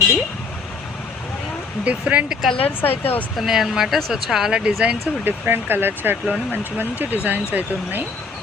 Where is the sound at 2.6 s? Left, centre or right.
Left.